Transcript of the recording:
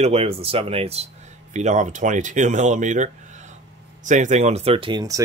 Get away with the 7/8 if you don't have a 22 millimeter. Same thing on the 13